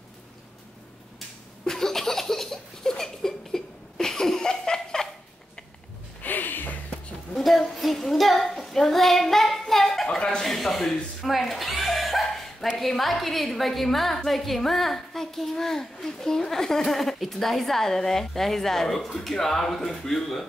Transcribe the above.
Se fudeu, se fudeu, o problema é seu. Olha a cara de quem tá feliz. Mano, vai queimar, querido? Vai queimar? Vai queimar? Vai queimar, vai queimar. E tu dá risada, né? Dá risada. Não, eu fico aqui na água tranquilo, né?